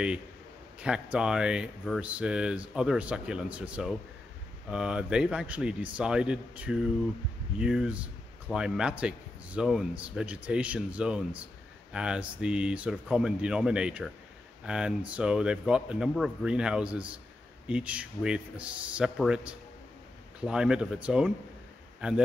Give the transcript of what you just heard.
Cacti versus other succulents or so, they've actually decided to use climatic zones, vegetation zones, as the sort of common denominator. And so they've got a number of greenhouses, each with a separate climate of its own. And